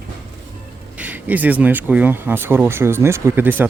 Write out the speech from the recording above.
І зі знижкою, з хорошою знижкою 50.